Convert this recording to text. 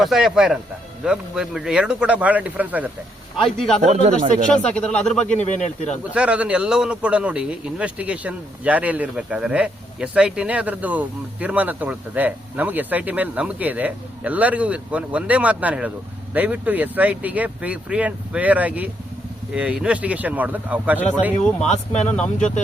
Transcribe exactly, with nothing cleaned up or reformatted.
ಹೊಸ F I R ಅಂತ. ಎರಡು ಕೂಡ ಬಹಳ ಡಿಫರೆನ್ಸ್ ಆಗುತ್ತೆ. ಆಯ್ತು, ಈಗ ಅದರಲ್ಲಿ ಸೆಕ್ಷನ್ಸ್ ಹಾಕಿದ್ರಲ್ಲ, ಅದ್ರ ಬಗ್ಗೆ ನೀವೇನ್ ಹೇಳ್ತೀರಾ ಅಂತ? ಸರ್, ಅದನ್ನ ಎಲ್ಲವನ್ನು ಕೂಡ ನೋಡಿ, ಇನ್ವೆಸ್ಟಿಗೇಷನ್ ಜಾರಿಯಲ್ಲಿರ್ಬೇಕಾದ್ರೆ ಎಸ್ I ಟಿನೇ ಅದರದ್ದು ತೀರ್ಮಾನ ತಗೊಳ್ತದೆ. ನಮಗೆ S I T ಮೇಲೆ ನಂಬಿಕೆ ಇದೆ. ಎಲ್ಲರಿಗೂ ಒಂದ್- ಒಂದೇ ಮಾತು ನಾನು ಹೇಳೋದು, ದಯವಿಟ್ಟು ಎಸ್ I ಟಿಗೆ free and fair ಆಗಿ ಇನ್ವೆಸ್ಟಿಗೇಷನ್ ಮಾಡೋದಕ್ಕೆ ಅವಕಾಶ ಕೊಡಿ. ಅಲ್ಲ ಸರ್, ನೀವು ಮಾಸ್ಕ್ ಮ್ಯಾನ್ ನಮ್ ಜೊತೆ.